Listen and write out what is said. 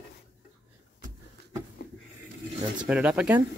And spin it up again.